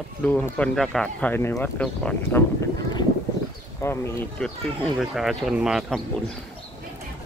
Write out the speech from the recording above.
ดูบรรยากาศภายในวัดแล้วก่อนนะครับ ก็มีจุดที่ให้ประชาชนมาทำบุญ